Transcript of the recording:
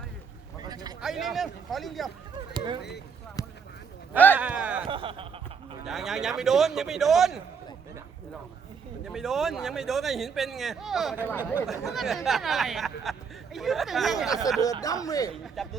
ไอ้ลิงนึงขอลิงเดียว เฮ้ย ยังไม่โดนยังไม่โดน ยังไม่โดนยังไม่โดนไอ้หินเป็นไง อะไร ไอ้หินตื่นเต้น เสด็จน้ำเว้ย จับ